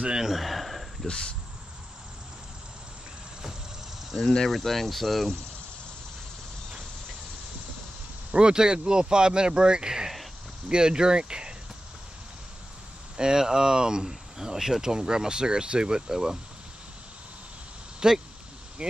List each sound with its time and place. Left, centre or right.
0.1 s speech: centre
0.4 s a sound: centre
1.0 s speech: left
4.2 s speech: centre
8.3 s speech: right
13.2 s speech: centre
18.0 s speech: centre